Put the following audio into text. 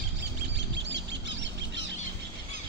(no speech)